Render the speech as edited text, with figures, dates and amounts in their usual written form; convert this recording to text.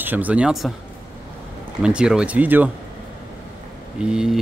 Чем заняться, монтировать видео и